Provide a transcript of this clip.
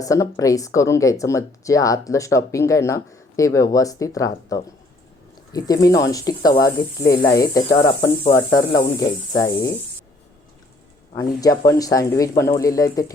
असं ना प्रेस करून घ्यायचं, म्हणजे आतलं स्टफिंग आहे ना ते व्यवस्थित राहतं. इथे मी नॉनस्टिक तवा घेतलेला आहे, त्याच्यावर आपण बटर लावून घ्यायचं आहे आणि जे आपण सँडविच बनवलेलं आहे ते.